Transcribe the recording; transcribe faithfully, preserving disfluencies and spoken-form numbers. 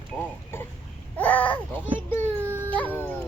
โอ้ตก โอ้.